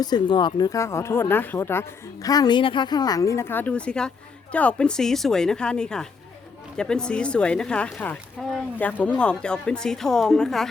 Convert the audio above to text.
รู้สึกงอกนะคะขอโทษนะโทษนะข้างนี้นะคะ ข้างหลังนี้นะคะ ดูสิคะจะออกเป็นสีสวยนะคะนี่ค่ะ จะเป็นสีสวยนะคะค่ะ จากผมงอกจะออกเป็นสีทองนะคะ